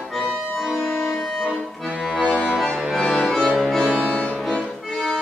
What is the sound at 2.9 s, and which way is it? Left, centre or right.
Music, centre.